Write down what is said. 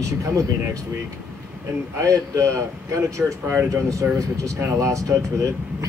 You should come with me next week. And I had gone to church prior to joining the service, but just kind of lost touch with it.